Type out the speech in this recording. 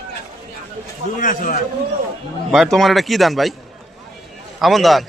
ভাই তোমার এটা কি ধান ভাই? আমন ধান।